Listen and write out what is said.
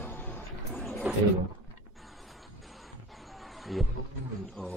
Ayun. Ayun. Oh.